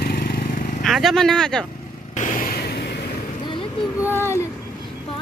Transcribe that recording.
आ जाओ मना, आ जाओ।